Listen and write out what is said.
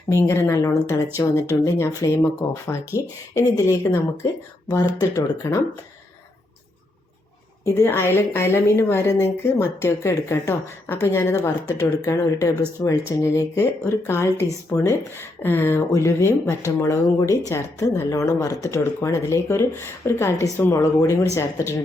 മീൻകറി നല്ലോണം തിളച്ച് വന്നിട്ടുണ്ട്. ഞാൻ ഫ്ലെയിമൊക്കെ ഓഫാക്കി. ഇനി ഇതിലേക്ക് നമുക്ക് വറുത്തിട്ട് കൊടുക്കണം. ഇത് അയലമീൻ പകരം നിങ്ങൾക്ക് മത്തിയൊക്കെ എടുക്കാം കേട്ടോ. അപ്പോൾ ഞാനത് വറുത്തിട്ട് കൊടുക്കുകയാണ്. ഒരു ടേബിൾ സ്പൂൺ വെളിച്ചെണ്ണയിലേക്ക് ഒരു 1/4 ടീസ്പൂണ് ഉലുവയും വറ്റമുളകും കൂടി ചേർത്ത് നല്ലോണം വറുത്തിട്ട് കൊടുക്കുകയാണ്. അതിലേക്കൊരു 1/4 ടീസ്പൂൺ മുളക് പൊടിയും കൂടി ചേർത്തിട്ടുണ്ട്.